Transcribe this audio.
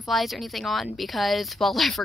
Flies or anything on because, well, I forgot.